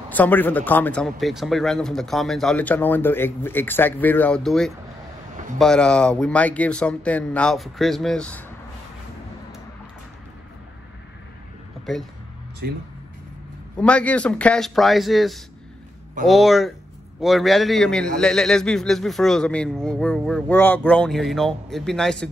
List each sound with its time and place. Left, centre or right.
0.1 s a man's voice: centre
11.8 s speech: centre
12.6 s speech: right
13.7 s a man's voice: centre